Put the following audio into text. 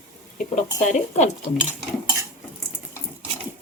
ఇప్పుడు ఒకసారి కలుపుకుందాం.